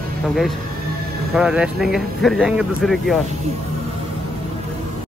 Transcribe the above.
तो गाइस थोड़ा रेस्ट लेंगे, फिर जाएंगे दूसरे की ओर।